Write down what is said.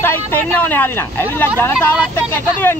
අයිත් එන්න ඕනේ හරිනම්. ඇවිල්ලා ජනතාවත් එක්ක එකතු වෙන්න.